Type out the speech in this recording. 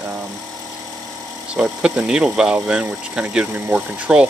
So I put the needle valve in, which kind of gives me more control.